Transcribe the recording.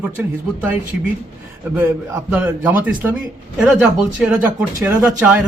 করছেন Hizb ut Tahrir, শিবির, আপনার জামাত ইসলামী, এরা যা বলছে, এরা যা করছে, এরা যা চায়।